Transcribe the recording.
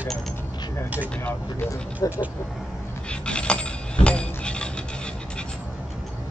You're gonna take me out pretty soon.